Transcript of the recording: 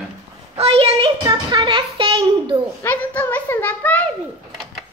Oi, eu nem tô aparecendo. Mas eu tô mostrando a Barbie.